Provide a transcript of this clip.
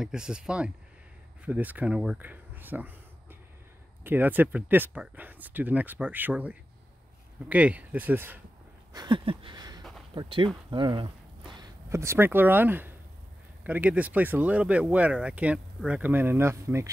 Like this is fine for this kind of work. So, okay, that's it for this part. Let's do the next part shortly. Okay, this is part two. I don't know. Put the sprinkler on. Got to get this place a little bit wetter. I can't recommend enough. Make